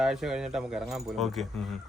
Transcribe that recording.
ഒരാഴ്ച കഴിഞ്ഞിട്ട് നമുക്ക് ഇറങ്ങാൻ പോലും. ഓക്കെ.